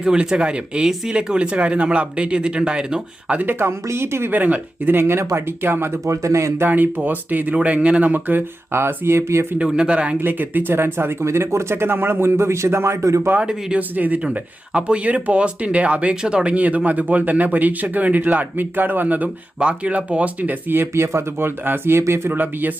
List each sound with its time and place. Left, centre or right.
0.0 s speech: centre
3.4 s speech: right
4.3 s speech: right
6.1 s speech: right
6.6 s speech: right
8.8 s speech: right
9.6 s speech: centre
10.2 s speech: right
13.4 s speech: centre
13.7 s speech: right
22.3 s speech: right